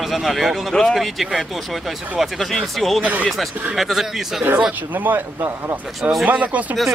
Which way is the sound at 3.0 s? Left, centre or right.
Right.